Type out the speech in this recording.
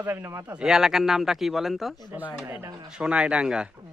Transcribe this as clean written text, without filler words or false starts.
এই এলাকার নামটা কি বলেন তো? সোনাইডাঙ্গা।